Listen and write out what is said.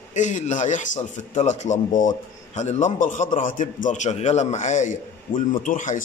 إيه اللي هيحصل في الثلاث لمبات؟ هل اللمبة الخضراء هتفضل شغالة معايا والموتور؟